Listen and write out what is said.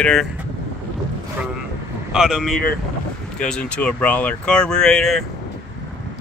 From Autometer goes into a Brawler carburetor.